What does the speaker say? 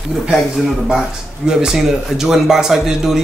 Look at the packaging of the box. You ever seen a Jordan box like this, dude?